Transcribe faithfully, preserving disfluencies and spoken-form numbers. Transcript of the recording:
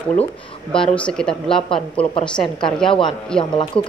Baru sekitar delapan puluh persen karyawan yang melakukan.